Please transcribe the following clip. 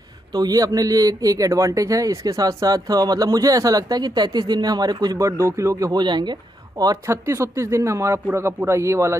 तो ये अपने लिए एक एडवांटेज है। इसके साथ साथ मतलब मुझे ऐसा लगता है कि 33 दिन में हमारे कुछ बर्ड 2 किलो के हो जाएंगे और 36-29 दिन में हमारा पूरा का पूरा ये वाला।